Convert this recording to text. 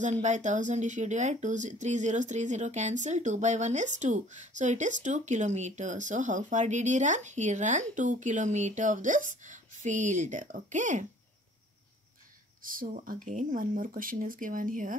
By 1000 if you divide, 2 3 0 3 0 cancel, 2 by 1 is 2. So it is 2 kilometers. So how far did he run? He ran 2 kilometer of this field. Okay. So again one more question is given here.